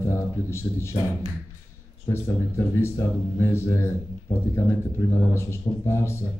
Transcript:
Più di 16 anni. Questa è un'intervista ad un mese praticamente prima della sua scomparsa.